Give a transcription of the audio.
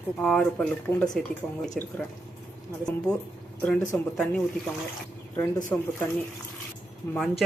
6 பல்லு பூண்டை சேர்த்திக்கோங்க. வச்சுருக்கிறேன். அது சொம்பு 2 சொம்பு தண்ணி ஊற்றிக்கோங்க. 2 சொம்பு தண்ணி. மஞ்சள்.